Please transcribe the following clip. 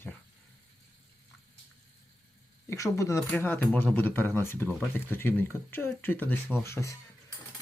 Якщо буде напрягати, можна буде перегнати підлогу. Бачите, як то рівненько, чуть-чуть там десь воно щось.